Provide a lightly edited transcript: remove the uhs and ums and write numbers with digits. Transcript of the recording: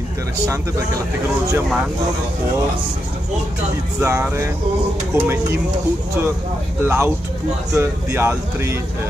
Interessante perché la tecnologia Mangrove può utilizzare come input l'output di altri